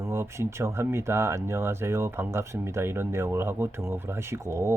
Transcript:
등업 신청합니다. 안녕하세요. 반갑습니다. 이런 내용을 하고 등업을 하시고.